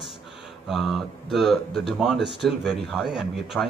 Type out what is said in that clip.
The demand is still very high, and we are trying.